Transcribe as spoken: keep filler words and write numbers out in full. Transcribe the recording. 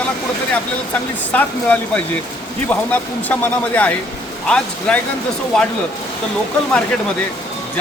त्याला कुठेतरी आपल्याला चांगली साथ मिळाली पाहिजे, ही भावना तुमच्या मनामध्ये आहे. आज ड्रॅगन जसं वाढलं तर लोकल मार्केटमध्ये.